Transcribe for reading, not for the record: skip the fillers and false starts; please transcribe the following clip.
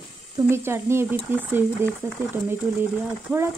तो मैं चटनी अभी पीस रही हूँ, देख सकते हैं टमाटो ले लिया और थोड़ा।